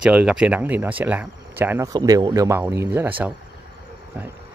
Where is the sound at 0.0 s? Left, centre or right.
Centre.